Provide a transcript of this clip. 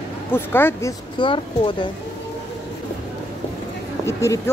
Пускают без QR-кода. И перепел.